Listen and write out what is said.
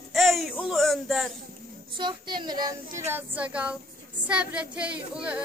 Ey ulu öndər. Çox demirəm, birazca qal. Səbr et ey ulu.